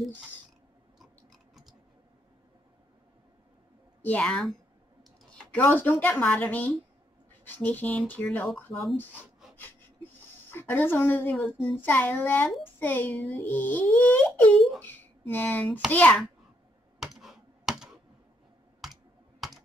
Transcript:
Yeah. Girls, don't get mad at me for sneaking into your little clubs. I just want to see what's inside of them, so... And then, so yeah.